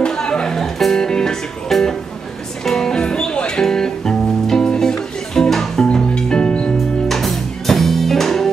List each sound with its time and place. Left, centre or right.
0.0 s music: centre
0.6 s music: centre
7.1 s music: centre